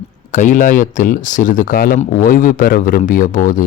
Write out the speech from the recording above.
கைலாயத்தில் சிறிது காலம் ஓய்வு பெற விரும்பிய போது.